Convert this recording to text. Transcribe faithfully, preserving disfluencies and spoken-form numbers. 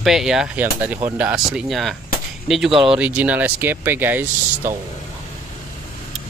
P ya, yang dari Honda aslinya. Ini juga original S G P guys. Tuh.